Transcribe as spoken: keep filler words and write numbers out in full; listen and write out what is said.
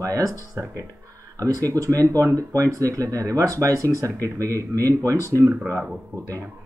Biased circuit. अब इसके कुछ मेन पॉइंट्स देख लेते हैं। Reverse biasing circuit में मेन पॉइंट्स निम्न प्रकार होते हैं।